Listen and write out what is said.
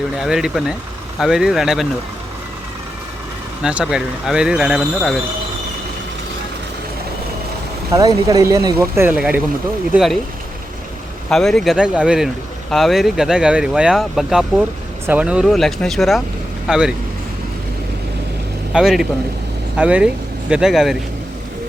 ನೋಡಿ, Haveri ಡಿಪೋನೇ, Haveri Ranebennur non stop ಗಾಡಿ ನೋಡಿ, ಹಾವೇರಿ ರಾಣೆಬೆನ್ನೂರು ಹಾವೇರಿ. ಅದಾಗಿ ಈ ಕಡೆ ಇಲ್ಲೇನು ಈಗ ಹೋಗ್ತಾ ಇದೆಯಲ್ಲ ಗಾಡಿ ಬಂದ್ಬಿಟ್ಟು, ಇದು ಗಾಡಿ ಹಾವೇರಿ ಗದಗ ಹಾವೇರಿ ನೋಡಿ. ಹಾವೇರಿ ಗದಗ ಹಾವೇರಿ ವಯಾ ಬಂಕಾಪುರ್, ಸವಣೂರು, ಲಕ್ಷ್ಮೇಶ್ವರ, ಹಾವೇರಿ. ಹಾವೇರಿ ಡಿಪೋ ನೋಡಿ, ಹಾವೇರಿ ಗದಗ ಹಾವೇರಿ.